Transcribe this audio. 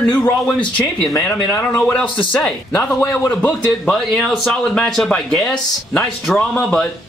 New Raw Women's Champion, man. I mean, I don't know what else to say. Not the way I would have booked it, but, you know, solid matchup, I guess. Nice drama, but